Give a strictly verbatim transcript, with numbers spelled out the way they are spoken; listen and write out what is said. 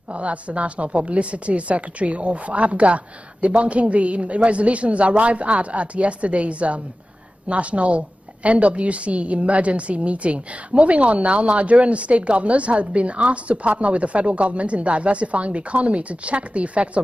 Well, that's the National Publicity Secretary of APGA debunking the resolutions arrived at at yesterday's um, National N W C emergency meeting. Moving on now, Nigerian state governors have been asked to partner with the federal government in diversifying the economy to check the effects of